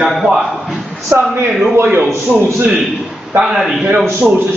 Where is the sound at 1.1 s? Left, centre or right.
Right.